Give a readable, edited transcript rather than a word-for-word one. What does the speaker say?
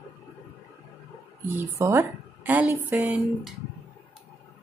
E for elephant.